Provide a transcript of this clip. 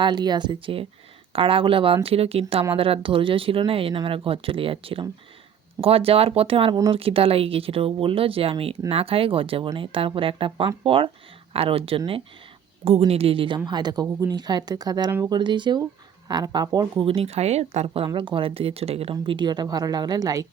নিয়ে আসেছে, কাড়াগুলো বাঁধছিল, কিন্তু আমাদের আর ধৈর্য ছিল না, এই জন্য আমরা ঘর চলে যাচ্ছিলাম। ঘর যাওয়ার পথে আমার বোনের খিদা লেগে গিয়েছিলো, ও বললো যে আমি না খাইয়ে ঘর যাবো না। তারপর একটা পাঁপড় আর ওর জন্যে ঘুগনি নিয়ে নিলাম। হায় দেখো ঘুগনি খাইতে খাতে আরম্ভ করে দিয়েছে ও। আর পাঁপড় ঘুগনি খাইয়ে তারপর আমরা ঘরের দিকে চলে গেলাম। ভিডিওটা ভালো লাগলে লাইক।